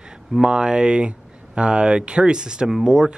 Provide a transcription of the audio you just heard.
my carry system more